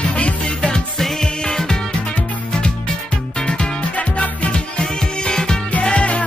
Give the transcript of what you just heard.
Easy dancing. Get the feeling, yeah.